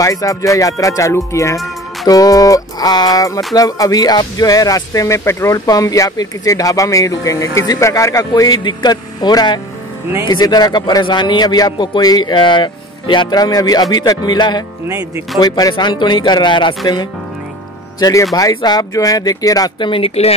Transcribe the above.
भाई साहब जो है यात्रा चालू किए हैं, तो मतलब अभी आप जो है रास्ते में पेट्रोल पंप या फिर किसी ढाबा में ही रुकेंगे? किसी प्रकार का कोई दिक्कत हो रहा है? नहीं। किसी तरह का परेशानी अभी आपको कोई यात्रा में अभी तक मिला है? नहीं, दिक्कत। कोई परेशान तो नहीं कर रहा है रास्ते में? नहीं। चलिए भाई साहब जो है देखिए रास्ते में निकले।